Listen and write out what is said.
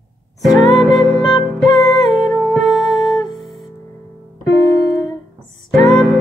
Strumming my pain with his.